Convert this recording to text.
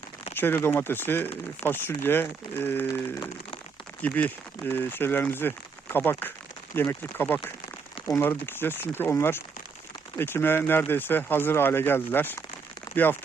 Çeri domatesi, fasulye gibi şeylerimizi, kabak, yemeklik kabak, onları dikeceğiz. Çünkü onlar ekime neredeyse hazır hale geldiler. Bir hafta.